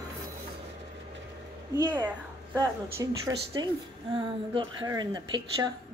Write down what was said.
Yeah, that looks interesting. Got her in the picture.